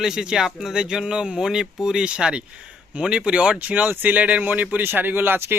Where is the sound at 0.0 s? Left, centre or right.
Centre.